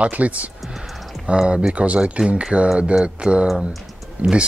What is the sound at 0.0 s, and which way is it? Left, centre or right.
Speech, right.